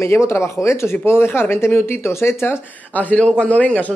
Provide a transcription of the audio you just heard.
Me llevo trabajo hecho, si puedo dejar 20 minutitos hechas, así luego cuando venga son